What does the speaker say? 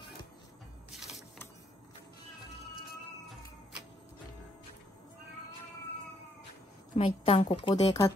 まあ、一旦ここでカッ